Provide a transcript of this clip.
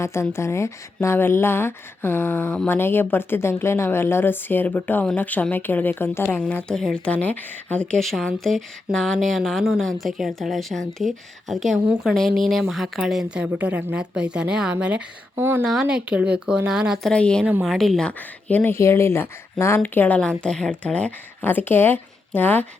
ಅಂತಾನೆ. ನಾವೆಲ್ಲ ಮನೆಗೆ ಬರ್ತಿದ್ದಂಗೆ ನಾವೆಲ್ಲರೂ ಸೇರಿಬಿಟ್ಟು ಅವನ್ನ ಕ್ಷಮೆ ಕೇಳಬೇಕಂತ ರಂಗನಾಥ್ ಹೇಳ್ತಾನೆ. ಅದಕ್ಕೆ ಶಾಂತಿ ನಾನು ಅಂತ ಕೇಳ್ತಾಳೆ ಶಾಂತಿ. ಅದಕ್ಕೆ ಹ್ಞೂ ಕಣೆ ನೀನೇ ಮಹಾಕಾಳಿ ಅಂತ ಹೇಳ್ಬಿಟ್ಟು ರಂಗನಾಥ್ ಬೈತಾನೆ. ಆಮೇಲೆ ಹ್ಞೂ ನಾನೇ ಕೇಳಬೇಕು, ನಾನು ಆ ಥರ ಏನು ಮಾಡಿಲ್ಲ, ಏನು ಹೇಳಿಲ್ಲ, ನಾನು ಕೇಳಲ್ಲ ಅಂತ ಹೇಳ್ತಾಳೆ. ಅದಕ್ಕೆ.